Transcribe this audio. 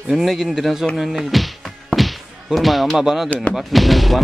Önüne gidin, dinozorun önüne gidin. Vurmayın ama bana dönün. Bakın bana.